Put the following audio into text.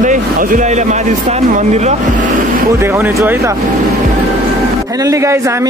हजुरलाई अहिले महादेव स्थान मन्दिर र ऊ देखाउने छु है त। फाइनल्ली गाइज हामी।